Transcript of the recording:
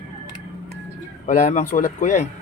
Wala namang sulat, kuya eh.